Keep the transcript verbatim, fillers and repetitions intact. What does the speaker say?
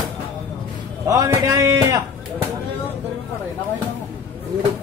ओ मिठाई।